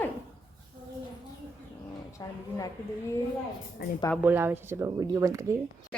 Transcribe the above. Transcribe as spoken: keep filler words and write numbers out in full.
છાણ બીજું નાખી દઈએ અને ભા બોલાવે છે. ચલો, વિડીયો બંધ કરીએ.